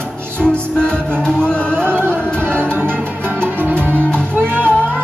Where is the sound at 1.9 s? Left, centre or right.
Right.